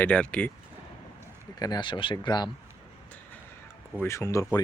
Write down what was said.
আর কি। এখানে আশেপাশে গ্রাম, খুবই সুন্দর।